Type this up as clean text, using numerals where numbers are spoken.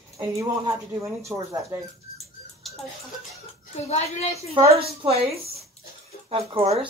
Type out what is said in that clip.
And you won't have to do any chores that day. Congratulations. First place, of course.